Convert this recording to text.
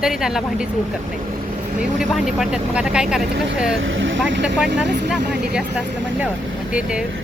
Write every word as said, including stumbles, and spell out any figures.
तरी त्यांना भांडीच उरकत नाही. मग एवढी भांडी पडतात, मग आता काय करायचं? कसं, भांडी तर पडणारच ना, भांडी जास्त असलं म्हणल्यावर. मग ते ते.